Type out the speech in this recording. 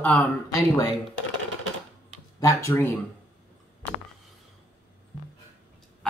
Anyway, that dream.